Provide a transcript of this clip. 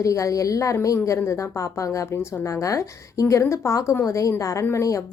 எல்லாருமே இங்கேருந்து தான் பார்ப்பாங்க அப்படின்னு சொன்னாங்க. இங்கேருந்து பார்க்கும் போதே இந்த அரண்மனை.